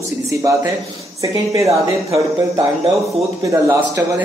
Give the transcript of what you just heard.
सीधी सी बात है। सेकंड पे राधे, थर्ड पर तांडव, फोर्थ पे the last our.